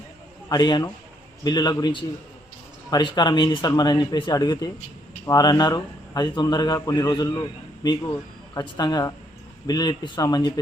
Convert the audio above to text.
అడిగాను. బిల్లుల గురించి పరిష్కారం ఏంది సార్ మరి అని చెప్పేసి అడిగితే వారు అన్నారు, అది తొందరగా కొన్ని రోజుల్లో మీకు ఖచ్చితంగా బిల్లులు ఇప్పిస్తామని చెప్పేసి.